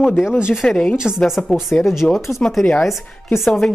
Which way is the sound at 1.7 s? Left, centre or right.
Centre.